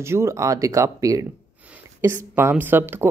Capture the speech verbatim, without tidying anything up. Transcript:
खजूर आदि का पेड़। इस पाम शब्द को।